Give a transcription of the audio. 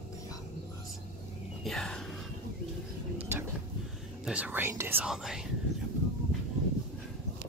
The antlers. Yeah. Those are reindeers, aren't they? Yep.